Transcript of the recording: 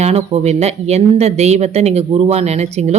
கோவிலில் எந்த தெய்வத்தை நீங்கள் குருவாக நினச்சிங்களோ.